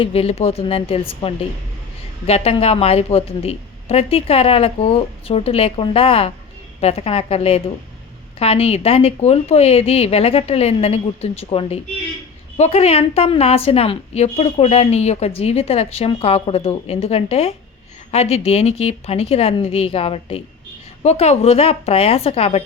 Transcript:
వెళ్ళిపోతుందని తెలుసుకోండి. గతంగా మారిపోతుంది. ప్రతీకారాలకు చోటు లేకుండా బ్రతకనక్కర్లేదు. కానీ దాన్ని కోల్పోయేది వెలగట్టలేనిదని గుర్తుంచుకోండి. ఒకరి అంతం నాశనం ఎప్పుడు కూడా నీ యొక్క జీవిత లక్ష్యం కాకూడదు. ఎందుకంటే అది దేనికి పనికిరానిది కాబట్టి, ఒక వృధా ప్రయాస కాబట్టి.